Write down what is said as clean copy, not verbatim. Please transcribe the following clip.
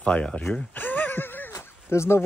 Out here. There's no